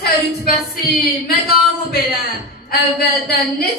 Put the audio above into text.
Rütbəsi, məqamı belə, əvvəldən necə